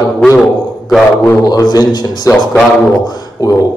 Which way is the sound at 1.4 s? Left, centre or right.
Left.